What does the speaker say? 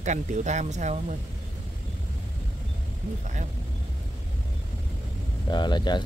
Canh Triệu Tam sao không ơi? Không phải không? Rồi là cho.